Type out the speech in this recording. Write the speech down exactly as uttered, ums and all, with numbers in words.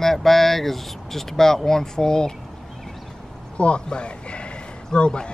That bag is just about one full cloth bag, grow bag.